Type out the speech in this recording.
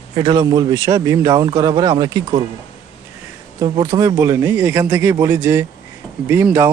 এটা হলো মূল বিষয়। বিম ডাউন করার পরে আমরা কি করব? তো প্রথমে বলে নিই, এখান থেকেই বলি যে বিম ডাউন।